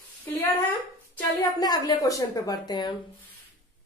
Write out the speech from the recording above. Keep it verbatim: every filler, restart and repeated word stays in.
Clear है? चलिए अपने अगले क्वेश्चन पे बढ़ते हैं।